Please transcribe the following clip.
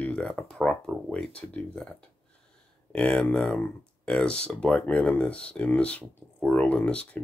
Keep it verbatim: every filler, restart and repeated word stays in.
Do that, a proper way to do that. And um, as a black man in this in this world, in this community,